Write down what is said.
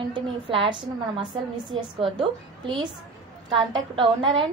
ఫ్లాట్స్ని మనం అస్సలు మిస్ చేసుకోవద్దు. Please contact owner and.